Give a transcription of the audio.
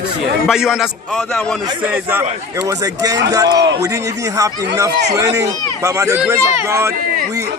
But you understand? All that I want to say is that it was a game that we didn't even have enough training, but by the grace of God, we